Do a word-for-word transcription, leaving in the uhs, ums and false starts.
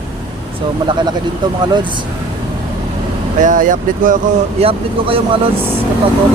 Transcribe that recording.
So malaki-laki din to mga lods. Kaya i-update ko ako, i-update ko kayo mga lods kapag.